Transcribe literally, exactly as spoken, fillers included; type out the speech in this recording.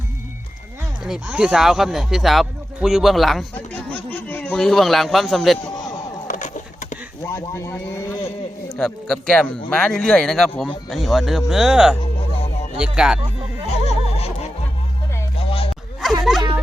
อันนี้พี่สาวครับเนี่ยพี่สาวผู้อยู่เบื้องหลัง ผู้อยู่เบื้องหลังความสำเร็จ ครับกับแก้มมาเรื่อยๆนะครับผมอันนี้ออเดิร์ฟเด้อ บรรยากาศ